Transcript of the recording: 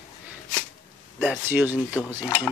That's using those engine.